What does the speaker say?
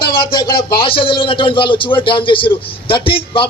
వాడితే అక్కడ భాష తెలియనటువంటి వాళ్ళు వచ్చి కూడా డ్యాన్స్ చేసారు. That is.